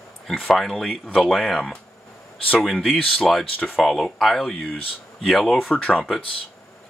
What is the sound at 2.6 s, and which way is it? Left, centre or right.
Speech, centre.